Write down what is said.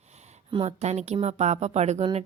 మొత్తానికి మా పాప పడుకున్న.